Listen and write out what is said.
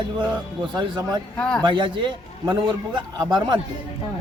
व गोसावी समाज भैयाचे मनपूर्वक आभार मानतो.